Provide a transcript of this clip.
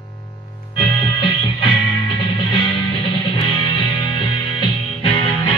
(no speech)